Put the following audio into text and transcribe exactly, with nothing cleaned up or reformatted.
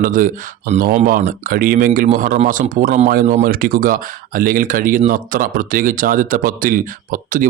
നോമ്പാണ്. കഴിയുമെങ്കിൽ മുഹറം മാസം പൂർണ്ണമായും നോമ്പനുഷ്ഠിക്കുക. അല്ലെങ്കിൽ കഴിയുന്നത്ര, പ്രത്യേകിച്ച് ആദ്യത്തെ പത്തിൽ പത്ത്.